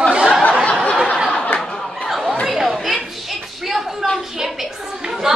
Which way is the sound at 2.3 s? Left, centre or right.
Centre.